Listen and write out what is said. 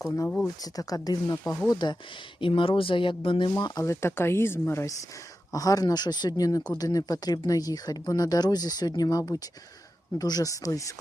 На вулиці така дивна погода, і мороза якби нема, але така ізморозь. Гарно, що сьогодні нікуди не потрібно їхати, бо на дорозі сьогодні, мабуть, дуже слизько.